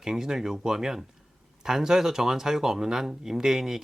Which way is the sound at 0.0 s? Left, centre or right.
Centre.